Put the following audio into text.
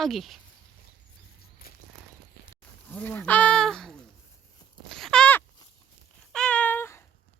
여기. 아! 아! 아!